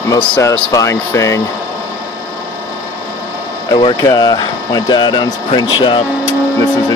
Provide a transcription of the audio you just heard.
Most satisfying thing. I work, my dad owns a print shop, and this is